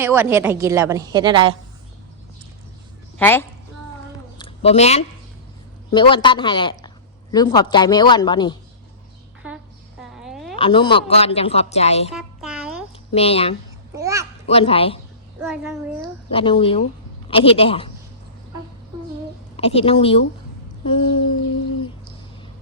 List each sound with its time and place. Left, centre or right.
0.0 s a woman's voice: centre
3.2 s a woman's voice: centre
4.4 s a sound: centre
5.9 s speech: centre
10.2 s a sound: centre
10.6 s speech: centre
12.1 s a sound: centre
13.1 s speech: centre
13.9 s a woman's voice: centre
14.4 s speech: centre
15.4 s a child's voice: centre
16.3 s speech: centre
19.5 s speech: centre